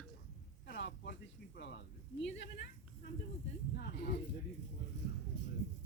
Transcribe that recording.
নিয়ে যাবে না? থামতে বলতেন। না।